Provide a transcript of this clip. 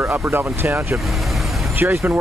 Upper Dublin Township. Jerry's been